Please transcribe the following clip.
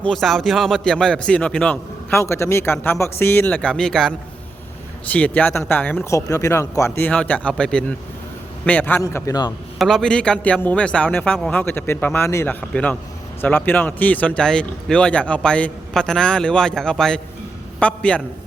หมูสาวที่เฮาเอามาเตรียมไว้แบบซี่เนาะพี่น้องเฮาก็จะมีการทำวัคซีนแล้วก็มีการ ฉีดยาต่างๆ ให้มันครบเนาะพี่น้องก่อนที่เฮาจะเอาไปเป็น แม่พันธุ์ครับพี่น้องสำหรับวิธีการเตรียมหมูแม่สาวในฟาร์มของเฮาก็จะเป็นประมาณนี้แหละครับพี่น้องสำหรับพี่น้องที่สนใจหรือว่าอยากเอาไปพัฒนาหรือว่าอยากเอาไป ปรับเปลี่ยน